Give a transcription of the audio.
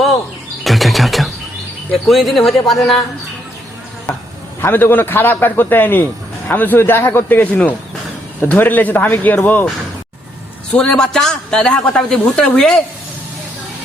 क्या क्या क्या क्या? এ কোনোদিনই হতে পারে না। আমি তো কোনো খারাপ কাজ করতে যাইনি, আমি শুধু দেখা করতে গেছিনু, তো ধরে লেছে, তো আমি কি করবো? সোরের বাচ্চা, তা দেখা কথা আমি ভূতে ভুয়ে।